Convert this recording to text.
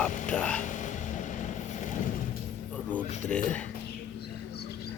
ভাবটা রৌদ্রের।